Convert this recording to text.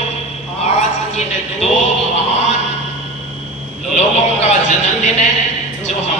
आज इन दो महान लोगों का जन्मदिन है जो।